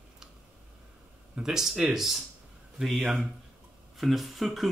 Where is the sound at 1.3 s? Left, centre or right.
Centre.